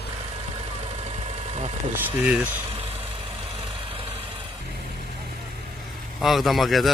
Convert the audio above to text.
Traktor işləyir. Ağdama qədər.